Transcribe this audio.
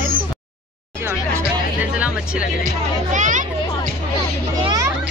हम अच्छे लग रहे हैं।